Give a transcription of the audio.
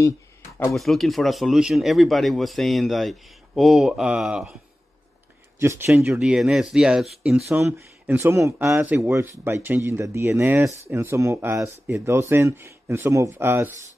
I was looking for a solution. Everybody was saying that, oh, just change your DNS. Yes, in some of us it works by changing the DNS, and some of us it doesn't, and some of us